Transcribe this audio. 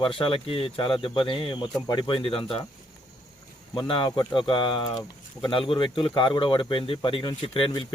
వర్షాలకి చాలా దెబ్బతిని మొత్తం పడిపోయింది ఇదంతా. మొన్న ఒక నలుగురు వ్యక్తులు కారు కూడా పడిపోయింది. పరిగి నుంచి క్రేన్.